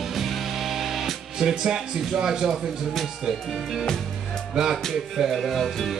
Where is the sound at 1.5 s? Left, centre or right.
Right.